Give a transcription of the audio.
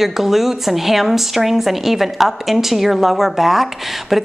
Your glutes and hamstrings and even up into your lower back. But